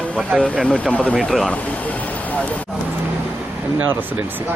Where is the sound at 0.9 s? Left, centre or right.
Left.